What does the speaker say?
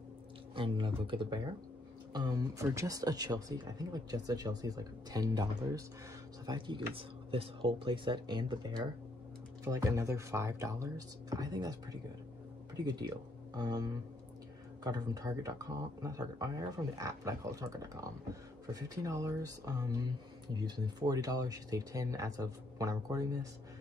And another look at the bear. For just a Chelsea, I think like just a Chelsea is like $10. So if I could get this whole playset and the bear for like another $5, I think that's pretty good. Pretty good deal. Got her from Target.com, not Target, I got her from the app, but I call it Target.com for $15. If you spend $40, you save 10 as of when I'm recording this.